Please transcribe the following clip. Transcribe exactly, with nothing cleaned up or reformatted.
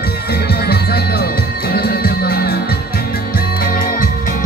Seguimos avanzando con otro tema.